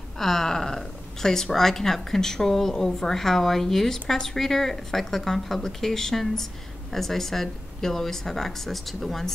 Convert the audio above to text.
Place where I can have control over how I use PressReader. If I click on publications, as I said, you'll always have access to the ones